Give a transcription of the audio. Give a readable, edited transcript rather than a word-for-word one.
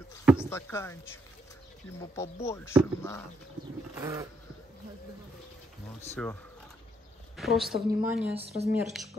Стаканчик. Ему побольше надо. Ну все. Просто внимание с размерчиком.